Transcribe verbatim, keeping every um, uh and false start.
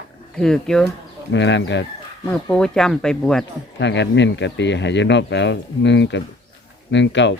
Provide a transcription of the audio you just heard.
ถือกอยู่ เมื่อนั้นก็ มือปูจำไปบวช ทางแอดมินก็ตีให้อยูเนอกแล้วหนึ่งกับหนึ่งเก้า